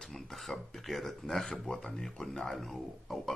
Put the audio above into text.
منتخب، بقيادة ناخب وطني قلنا عنه أو.